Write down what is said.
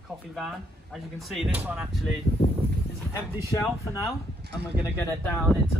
Coffee van. As you can see, this one actually is an empty shell for now, and we're going to get it down into